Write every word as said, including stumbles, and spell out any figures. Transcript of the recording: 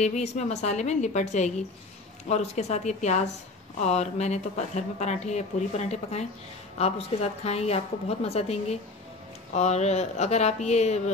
Gravy इसमें मसाले में लिपट जाएगी। और उसके साथ ये प्याज, और मैंने तो घर में पराठे, पूरी पराठे पकाएं, आप उसके साथ खाएं, ये आपको बहुत मज़ा देंगे। और अगर आप ये।